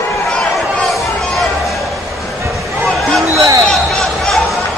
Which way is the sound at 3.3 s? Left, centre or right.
Right.